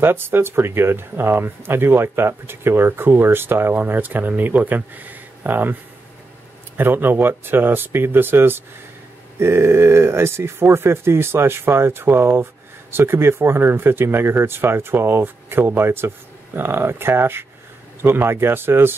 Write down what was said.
That's pretty good. I do like that particular cooler style on there. It's kind of neat looking. I don't know what speed this is. I see 450/512, so it could be a 450 megahertz, 512 kilobytes of cache is what my guess is.